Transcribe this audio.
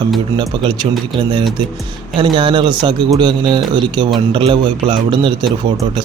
കമ്പ്യൂട്ടറിന്റെ ഒപ്പം കളിച്ചുകൊണ്ടിരിക്കുന്ന നേരത്ത് അങ്ങനെ ഞാൻ റസാക്ക് കൂടി അങ്ങനെ ഒരിക്കൽ വണ്ടർല പോയപ്പോൾ അവിടെ നിന്ന് എടുത്തൊരു ഫോട്ടോ.